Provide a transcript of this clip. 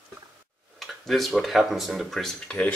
This is what happens in the precipitation.